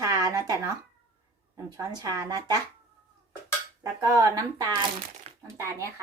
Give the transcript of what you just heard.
ชานะจ๊ะเนาะ1 ช้อนชานะจ๊ะ แล้วก็น้ำตาล น้ำตาลเนี้ยค่ะ